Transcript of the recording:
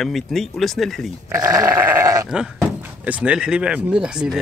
عمي تني ولا سنة الحليب؟ ها؟ أسنان الحليب عمي. سنة الحليب.